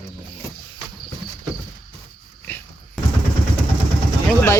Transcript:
നമുക്ക്.